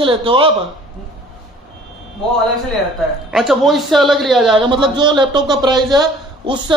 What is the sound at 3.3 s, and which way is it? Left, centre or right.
A man's voice, centre.